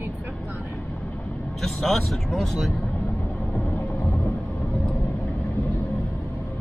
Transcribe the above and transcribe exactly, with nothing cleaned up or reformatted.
You cooked on it? Just sausage mostly.